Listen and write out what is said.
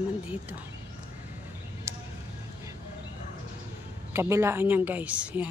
Naman dito. Kabilaan yan guys. Yan.